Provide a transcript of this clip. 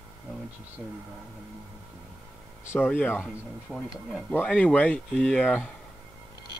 How much is 30 by 150? So yeah. 45, yeah. Well, anyway, he.